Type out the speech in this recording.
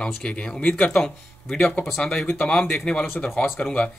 Announce किए गए हैं। उम्मीद करता हूँ वीडियो आपको पसंद आई होगी। तमाम देखने वालों से दरख्वास्त करूंगा।